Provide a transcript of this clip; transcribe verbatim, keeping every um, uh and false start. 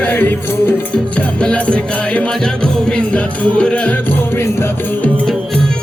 जमलास काय माझ्या गोविंदा तू र गोविंदा तू.